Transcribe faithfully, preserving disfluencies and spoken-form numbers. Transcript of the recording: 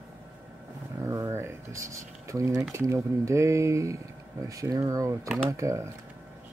All right, this is twenty nineteen opening day by Shinjiro Tanaka.